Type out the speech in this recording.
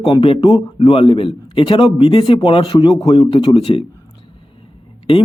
Compare to lower level. এছাড়াও বিদেশে পড়ার সুযোগ হয়ে উঠতে চলেছে। এই।